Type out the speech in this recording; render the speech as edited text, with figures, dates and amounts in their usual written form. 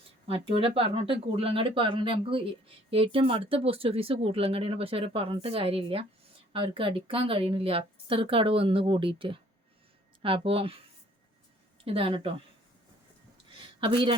മറ്റുള്ള പറഞ്ഞിട്ട് കൂട്ടിലങ്ങാടി പറഞ്ഞിട്ട് നമുക്ക് ഏറ്റവും അടുത്ത പോസ്റ്റ് ഓഫീസ് കൂട്ടിലങ്ങാടിയാണ്. പക്ഷെ അവരെ പറഞ്ഞിട്ട് കാര്യമില്ല, അവർക്ക് അടിക്കാൻ കഴിയണില്ല, അത്രക്ക് അവിടെ വന്ന് കൂടിയിട്ട്. അപ്പോൾ ഇതാണ് കേട്ടോ. അപ്പോൾ ഈ